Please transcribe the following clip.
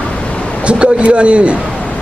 국가기관이.